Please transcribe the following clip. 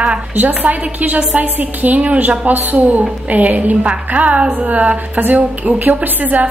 Já sai daqui, já sai sequinho, já posso limpar a casa, fazer o que eu precisar.